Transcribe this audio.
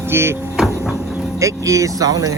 G XE 2 1